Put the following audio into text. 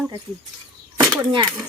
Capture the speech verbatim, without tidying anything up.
มันก็สิ คนยาก.